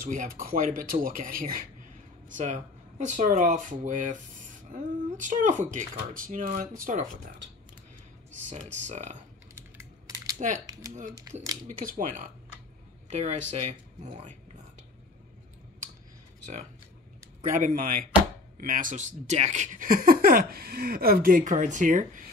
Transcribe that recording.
We have quite a bit to look at here. So let's start off with gate cards. You know what? Let's start off with that. Since because why not? Dare I say, why not? So, grabbing my massive deck of gate cards here.